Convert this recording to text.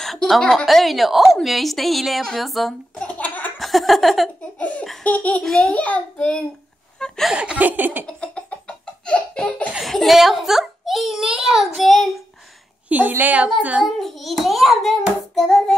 Ama öyle olmuyor işte, hile yapıyorsun. Hile yaptın. Ne yaptın? Hile yaptın. Hile yaptın. Hile yaptın. Iskaladın.